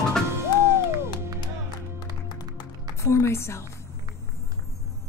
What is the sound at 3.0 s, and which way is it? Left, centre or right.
Music, left.